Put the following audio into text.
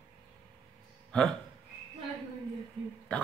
Hah?